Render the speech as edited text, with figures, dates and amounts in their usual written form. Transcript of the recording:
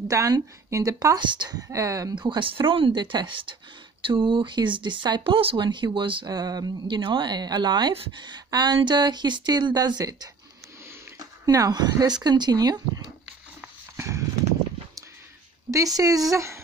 done in the past, who has thrown the test to his disciples when he was, alive, and he still does it. Now, let's continue. This is